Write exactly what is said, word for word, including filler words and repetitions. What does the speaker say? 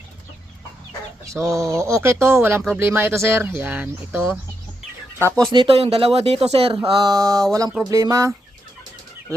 So, okay to, walang problema ito, sir. Yan, ito. Tapos dito yung dalawa dito, sir, ah, walang problema.